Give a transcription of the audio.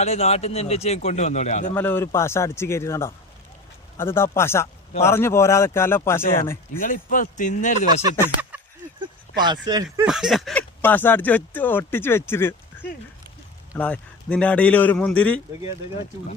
നാട്ടിൽ നിന്ന് കൊണ്ടുവന്നോളി. ഇതേപോലെ ഒരു പശ അടിച്ച് കയറ്റിട്ടുണ്ടോ? അത് താ പശ പറഞ്ഞു പോരാതെ കല പശയാണ്. നിങ്ങളിപ്പൊ തിന്നരുത് പക്ഷെ. പശ അടിച്ച് വെച്ച് ഒട്ടിച്ച് വെച്ചിട്ട് എടാ, ഇതിന്റെ അടിയിൽ ഒരു മുന്തിരി.